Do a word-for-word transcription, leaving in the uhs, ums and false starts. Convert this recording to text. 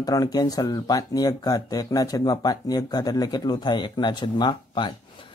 ત્રણ કેન્સલ, પાંચની એક ઘાત, તો એકના છેદમાં પાંચની એક ઘાત એટલે કેટલું થાય? એકના છેદમાં પાંચ.